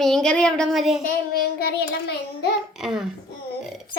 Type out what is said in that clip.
മീൻകറി എവിടം വരെ? മീൻകറിയെല്ലാം വെന്ത്. ആ.